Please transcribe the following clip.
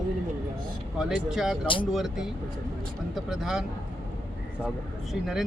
कॉलेजच्या ग्राउंडवरती पंतप्रधान श्री नरेंद्र.